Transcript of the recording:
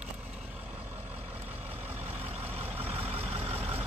(no speech)